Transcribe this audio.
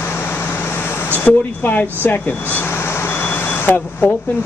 It's 45 seconds. Have open